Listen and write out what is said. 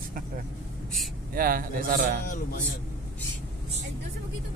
Ya, Dek Sarah. Lumayan. Begitu.